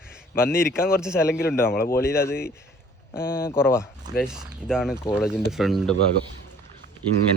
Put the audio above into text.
വന്നിരിക്കാൻ കുറച്ച് സ്ഥലമെങ്കിലും ഉണ്ട്. നമ്മളെ പോളിയിൽ അത് കുറവാ. ഗൈസ്, ഇതാണ് കോളേജിന്റെ ഫ്രണ്ട് ഭാഗം. ഇങ്ങനെ.